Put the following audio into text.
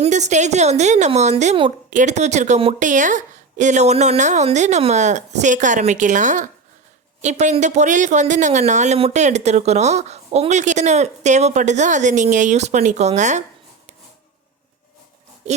இந்த ஸ்டேஜில் வந்து நம்ம வந்து எடுத்து வச்சுருக்க முட்டையை இதில் ஒன்று ஒன்றா வந்து நம்ம சேர்க்க ஆரம்பிக்கலாம். இப்போ இந்த பொரியலுக்கு வந்து நாங்கள் 4 முட்டை எடுத்துருக்குறோம். உங்களுக்கு எத்தனை தேவைப்படுதோ அதை நீங்கள் யூஸ் பண்ணிக்கோங்க.